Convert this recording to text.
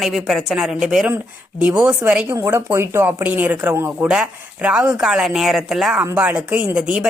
மனைவி பிரச்சனை, ரெண்டு பேரும் டிவோர்ஸ் வரைக்கும் கூட போயிட்டோம் அப்படின்னு இருக்கிறவங்க கூட ராகு கால நேரத்தில் அம்பாளுக்கு இந்த தீப